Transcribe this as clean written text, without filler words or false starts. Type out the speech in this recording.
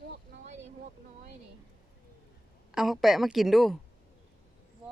ฮวกน้อยนี่ ฮวกน้อยนี่ เอาผักแปะมากินดู